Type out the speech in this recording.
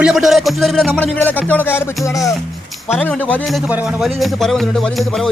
പ്രിയപ്പെട്ടവരെ, കൊച്ചു തെരുവിലെ നമ്മുടെ നിങ്ങളുടെ കച്ചവടമൊക്കെ ആരംഭിച്ചു. പരവുണ്ട്, വലിയ സൈസ് പരവാണ്, വലിയ സൈസ് പരവ് വന്നിട്ടുണ്ട്, വലിയ സൈസ് പരവ്.